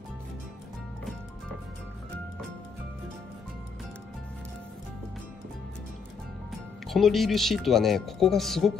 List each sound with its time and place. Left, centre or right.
6.9 s speech: centre